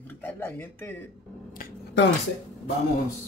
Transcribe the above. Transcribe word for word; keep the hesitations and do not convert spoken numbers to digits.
Disfrutarla, mi gente. Entonces, vamos.